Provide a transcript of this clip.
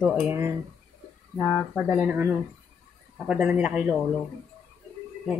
So, ayan. Nagpadala ng ano, napadala nila kay Lolo. Ayan.